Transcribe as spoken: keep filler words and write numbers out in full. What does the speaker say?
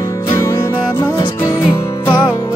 You and I must be far away.